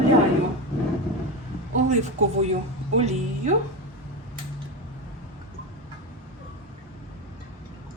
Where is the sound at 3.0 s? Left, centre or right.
Right.